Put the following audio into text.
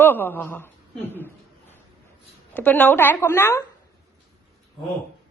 ઓહો હો હો, તો પછી નવું ટાયર કોમ ના આવે? હો.